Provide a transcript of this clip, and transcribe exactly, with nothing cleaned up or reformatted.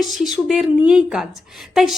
শিশুদের নিয়েই কাজ, তাই।